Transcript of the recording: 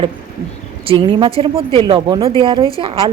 চিংড়ি মাছের মধ্যে লবণও দেওয়া রয়েছে, আর